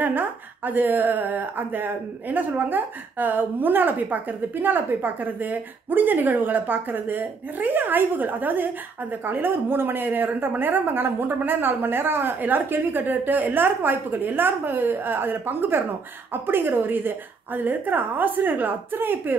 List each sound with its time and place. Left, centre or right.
0.0 s speech: right